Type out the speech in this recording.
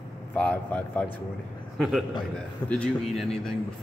5, 5, 520, like that. Did you eat anything before?